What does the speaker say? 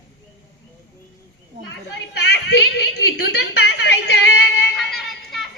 મારી પાસ થઈ ને કીધું તો પાસ થઈ જાય.